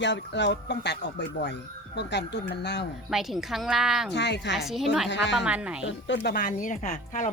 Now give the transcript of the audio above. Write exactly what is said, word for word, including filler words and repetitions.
เราเราต้องตัดออกบ่อยๆ ป้องกันต้นมันเน่า หมายถึงข้างล่าง ใช่ค่ะ อาชี้ให้หน่อยคะประมาณไหน ต้นต้นประมาณนี้นะคะ ถ้าเรา